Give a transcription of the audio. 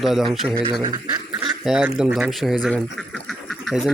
ধ্বংস হয়ে যাবেন, একদম ধ্বংস হয়ে যাবেন। এই জন্য।